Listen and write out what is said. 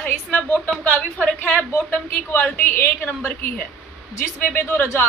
इसमें बॉटम का भी फर्क है, बॉटम की क्वालिटी एक नंबर की है। जिस बेबे धोरै जा।